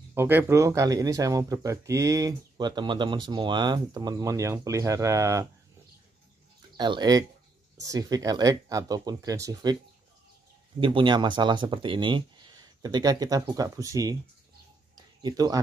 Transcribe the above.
Oke bro, kali ini saya mau berbagi buat teman-teman semua, teman-teman yang pelihara LX, Civic LX ataupun Grand Civic, mungkin punya masalah seperti ini. Ketika kita buka busi, itu